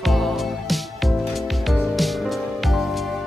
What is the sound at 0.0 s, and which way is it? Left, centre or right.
Music, centre.